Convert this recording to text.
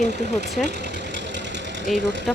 কিন্তু হচ্ছে এই রোডটা।